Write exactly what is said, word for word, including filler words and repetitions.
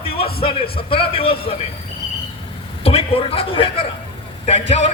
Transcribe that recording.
दिवस झाले, सतरा दिवस झाले. तुम्ही कोर्टात उभे करा त्यांच्यावर.